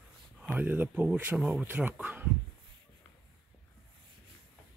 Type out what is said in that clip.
Hajde da povučemo ovu traku.